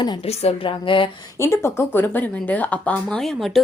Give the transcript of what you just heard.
நன்றி சொல்றாங்க. இந்த பக்கம் குருபரன் வந்து அப்பா மாயா மட்டும்.